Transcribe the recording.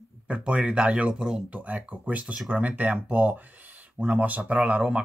per poi ridarglielo pronto. Ecco, questo sicuramente è un po' una mossa, però la Roma